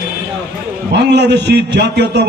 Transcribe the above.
বাংলাদেশি জাতীয়তা।